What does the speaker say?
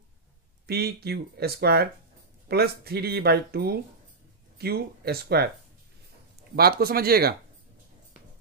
PQ square plus 3/2 Q square। बात को समझिएगा।